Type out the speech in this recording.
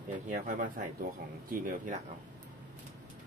เดี๋ยวเฮียค่อยมาใส่ตัวของ Gmail ที่หลังเอา